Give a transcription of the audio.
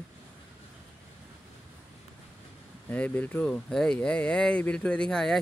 এই বিল্টু, এই এই এই বিল্টু এদিকে আয়।